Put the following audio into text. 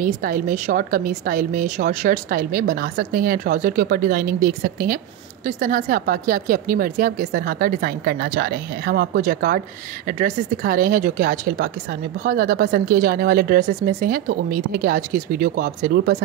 Style में, short कमीज़ style में, short shirt style में बना सकते हैं। ट्राउज़र के ऊपर डिज़ाइनिंग देख सकते हैं। तो इस तरह से आप बाकी आपकी अपनी मर्ज़ी, आप किस तरह का डिज़ाइन करना चाह रहे हैं। हम आपको जैकार्ड ड्रेसेस दिखा रहे हैं जो कि आजकल पाकिस्तान में बहुत ज़्यादा पसंद किए जाने वाले ड्रेसेस में से हैं। तो उम्मीद है कि आज की इस वीडियो को आप ज़रूर पसंद।